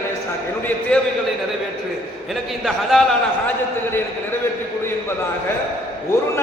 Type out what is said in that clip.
லேசாக்கு, என்னுடைய தேவைகளை நிறைவேற்று, எனக்கு இந்த ஹலாலான ஹாஜத்துகளை எனக்கு நிறைவேற்றி கொடு என்பதாக ஒரு.